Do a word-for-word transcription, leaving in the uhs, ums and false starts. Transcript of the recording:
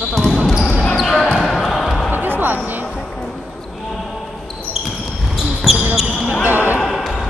Gotowo. Tak jest ładniej. Czekaj. Czemu sobie nie robisz migdały?